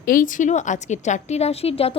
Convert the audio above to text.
এই ছিল আজকের চারটি রাশির জাতক।